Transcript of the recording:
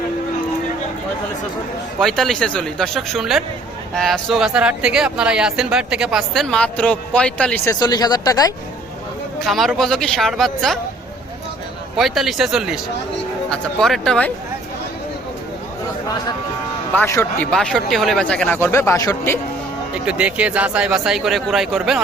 45-46। দর্শক শুনলেন, চৌগাছার হাট থেকে আপনারা ইয়াসিন ভাইয়ের থেকে পাচ্ছেন মাত্র 45-46 হাজার টাকায় খামার উপযোগী ষাঁড় বাচ্চা, 45-46। আচ্ছা, পরেরটা ভাই? 62। 62 হলে বেচা কেনা করবে, 62। একটু দেখে যাচাই বাছাই করে কুড়াই করবেন।